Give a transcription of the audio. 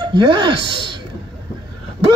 Yes.